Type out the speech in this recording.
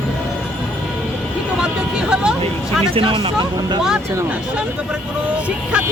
ইতিমধ্যে কি হলো? 450 শিক্ষা।